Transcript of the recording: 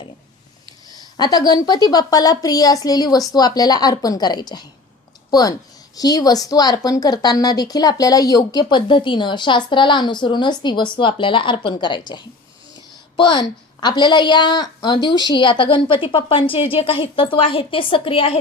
आता गणपती बाप्पाला प्रिय असलेली वस्तू आपल्याला अर्पण करायची आहे, पण ही वस्तू अर्पण करताना देखील आपल्याला योग्य पद्धतीनं शास्त्राला अनुसरूनच ती वस्तू आपल्याला अर्पण करायची आहे. पण आपल्याला या दिवशी आता गणपती बाप्पांचे जे काही तत्व आहेत ते सक्रिय आहेत.